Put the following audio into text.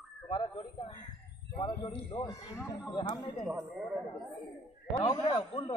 तुम्हारा जोड़ी कहाँ है? तुम्हारा जोड़ी लो, ये हम नहीं देंगे।